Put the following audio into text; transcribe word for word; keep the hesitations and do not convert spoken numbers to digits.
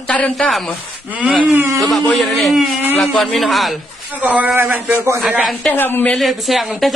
Cari entam. Coba boyen ni. Kelakuan minah al. Agak enteh lah memilih siang enteh.